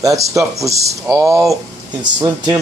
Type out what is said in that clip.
That stuff was all in Slim Tim.